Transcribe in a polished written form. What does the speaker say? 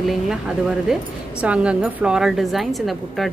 இல்லைங்களா, அது வருது. ஸோ அங்கங்கே ஃப்ளாரல் டிசைன்ஸ், இந்த புட்டா.